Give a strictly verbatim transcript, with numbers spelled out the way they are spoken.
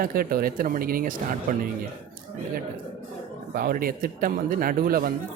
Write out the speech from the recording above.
கேட்டவர், எத்தனை மணிக்கு நீங்கள் ஸ்டார்ட் பண்ணுவீங்க கேட்டார். இப்போ அவருடைய திட்டம் வந்து நடுவில் வந்து.